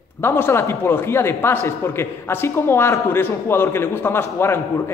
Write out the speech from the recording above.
Vamos a la tipología de pases, porque así como Arthur es un jugador que le gusta más jugar